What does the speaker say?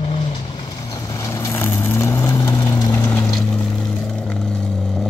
(no speech)